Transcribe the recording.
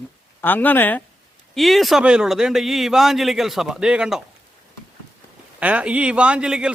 അങ്ങനെ ഈ സഭയിലുള്ളത് ഈ ഇവാഞ്ചലിക്കൽ സഭ, ദേ കണ്ടോ, ഈ ഇവാഞ്ചലിക്കൽ.